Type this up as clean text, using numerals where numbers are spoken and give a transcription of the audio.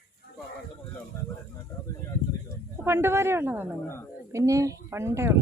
പണ്ട് വരെ ഉള്ളതാണ്. പിന്നെ പണ്ടേ ഉള്ള.